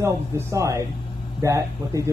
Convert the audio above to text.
Decide that what they did.